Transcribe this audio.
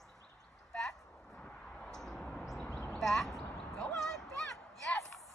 Back. Back. Go on, back. Yes.